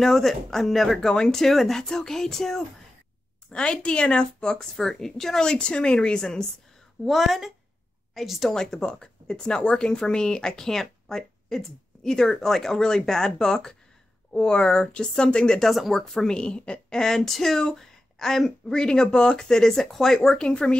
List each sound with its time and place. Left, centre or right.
0.0 s speech: centre
7.1 s speech: centre
15.6 s speech: centre
16.3 s speech: left